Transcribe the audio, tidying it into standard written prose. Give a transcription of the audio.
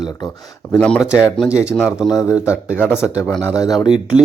കേട്ടോ. അപ്പോൾ നമ്മുടെ ചേട്ടനും ചേച്ചിയും നടത്തുന്നത് തട്ടുകട സെറ്റപ്പാണ്. അതായത് അവിടെ ഇഡ്ഡലി.